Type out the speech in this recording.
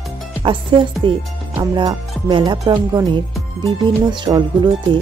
আস্তে আস্তে আমরা মেলা প্রাঙ্গণের বিভিন্ন স্টলগুলোতে।